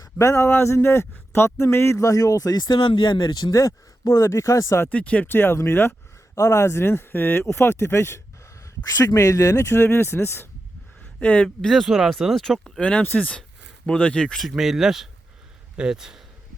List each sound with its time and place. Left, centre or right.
0.2 s speech: left
3.3 s speech: left
4.9 s speech: left
5.3 s speech: left
6.3 s speech: left
9.0 s speech: left
9.8 s speech: left
11.2 s speech: left
11.4 s speech: centre
12.3 s speech: centre
12.8 s speech: centre
14.5 s speech: centre